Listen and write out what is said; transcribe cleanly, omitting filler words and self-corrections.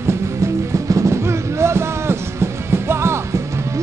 Ruud Lubbers. Waar?